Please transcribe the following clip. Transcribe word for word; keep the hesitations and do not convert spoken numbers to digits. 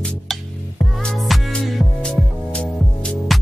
(no speech)